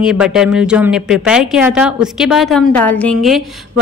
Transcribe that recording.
ये butter milk जो हमने प्रिपेयर किया था। उसके बाद हम डाल देंगे।